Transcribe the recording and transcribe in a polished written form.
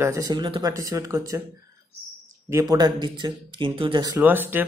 আছে সেগুলোতে পার্টিসিপেট করছে, দিয়ে প্রোডাক্ট দিচ্ছে। কিন্তু যা স্লোয়ার স্টেপ।